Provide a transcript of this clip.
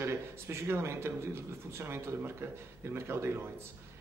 Specificatamente il funzionamento del mercato dei Lloyds.